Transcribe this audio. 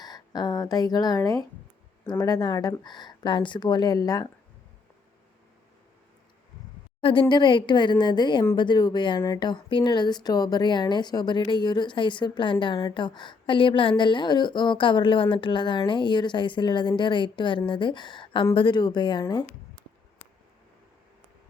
തൈകളാണ്. നമ്മുടെ നാടൻ പ്ലാന്റ്സ് പോലെയല്ല. അതിന്റെ റേറ്റ് വരുന്നത് 80 രൂപയാണ് കേട്ടോ. പിന്നുള്ളത് സ്ട്രോബെറിയാണ്. സ്ട്രോബെറിയുടെ ഈ ഒരു സൈസ് പ്ലാന്റ് ആണ് കേട്ടോ. വലിയ പ്ലാന്റ് അല്ല, ഒരു കവറിൽ വന്നിട്ടുള്ളതാണ്. ഈ ഒരു സൈസിലുള്ളതിന്റെ റേറ്റ് വരുന്നത് 50 രൂപയാണ്.